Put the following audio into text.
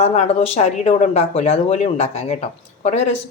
അടദോശ അരിയുടെ കൂടെ ഉണ്ടാക്കുമല്ലോ, അതുപോലെ ഉണ്ടാക്കാം കേട്ടോ. കുറേ റെസിപ്പി.